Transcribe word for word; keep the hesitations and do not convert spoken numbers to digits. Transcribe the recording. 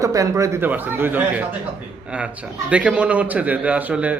তো প্যান পরে দিতে পারছেন দুইজনকে। সাথে সাথে। আচ্ছা, দেখে মনে হচ্ছে যে যে আসলে।